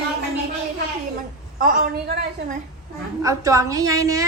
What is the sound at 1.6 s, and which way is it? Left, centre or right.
Speech, right.